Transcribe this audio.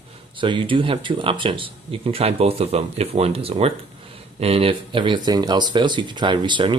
So you do have two options. You can try both of them if one doesn't work. And if everything else fails, you can try restarting.